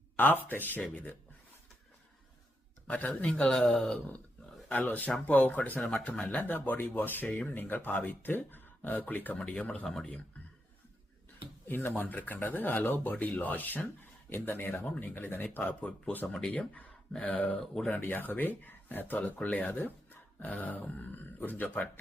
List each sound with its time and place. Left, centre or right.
0.2 s speech: left
0.8 s speech: left
2.8 s speech: left
3.2 s speech: centre
4.7 s speech: left
9.8 s speech: centre
11.9 s speech: left
14.3 s speech: left
15.5 s speech: left
17.2 s speech: left
17.6 s speech: centre
17.9 s speech: left